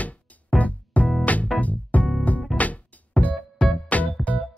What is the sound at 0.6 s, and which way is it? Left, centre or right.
Music, left.